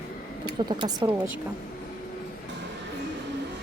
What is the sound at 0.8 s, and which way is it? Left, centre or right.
Speech, centre.